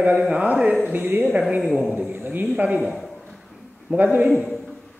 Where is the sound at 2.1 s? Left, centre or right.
Right.